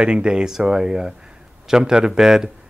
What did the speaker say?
Exciting day, so I jumped out of bed.